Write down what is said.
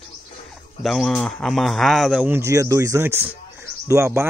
Dá uma amarrada um dia, dois antes do abate.